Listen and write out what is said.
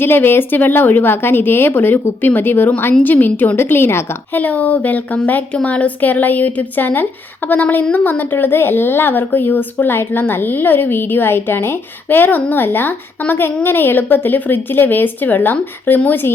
ഫ്രിഡ്ജിലെ waste വെള്ളം ഒഴിവാക്കാൻ ഇതേപോലെ ഒരു കുപ്പി മതി. വെറും 5 മിനിറ്റ് കൊണ്ട് ക്ലീൻ ആക്കാം. Hello, welcome back to Maloos Kerala YouTube channel. അപ്പോൾ നമ്മൾ ഇന്നും വന്നിട്ടുള്ളത് എല്ലാവർക്കും യൂസ്ഫുൾ ആയിട്ടുള്ള നല്ലൊരു വീഡിയോ ആയിട്ടാണ്. വേറെ ഒന്നുമല്ല, നമുക്ക് എങ്ങനെ എളുപ്പത്തിൽ ഫ്രിഡ്ജിലെ വേസ്റ്റ് വെള്ളം റിമൂവ്